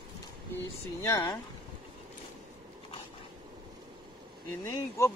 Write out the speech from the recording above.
Isinya ini gue.